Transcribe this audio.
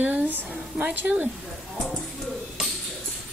Is my chili.